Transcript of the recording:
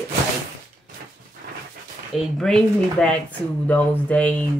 Like, it brings me back to those days.